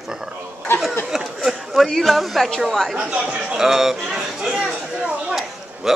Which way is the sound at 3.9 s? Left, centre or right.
Centre.